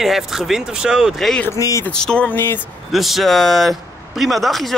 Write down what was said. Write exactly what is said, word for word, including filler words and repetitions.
Heftige wind of zo. Het regent niet, het stormt niet. Dus uh, prima dagje zo.